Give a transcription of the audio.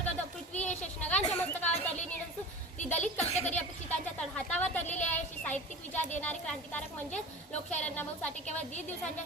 पृथ्वी हे शेषनागांच्या मस्तकावर तरलेली नसून ती दलित कष्टकरी अपेक्षितांच्या हातावर तरलेली आहे, असे साहित्यिक विचार देणारे क्रांतिकारक म्हणजेच लोकशाहीर अण्णाभाऊ साठे. केवळ 1.5 दिवसांच्या.